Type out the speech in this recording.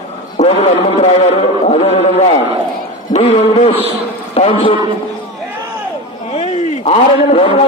కోగుల హనుమంతరావు గారు, అదేవిధంగా D Venkatesh township. 6 నిమిషాల.